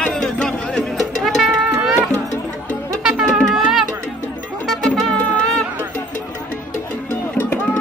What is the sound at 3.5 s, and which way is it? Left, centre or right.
Music, centre.